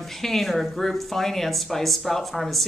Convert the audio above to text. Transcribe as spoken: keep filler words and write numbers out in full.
Campaign or a group financed by Sprout Pharmaceuticals.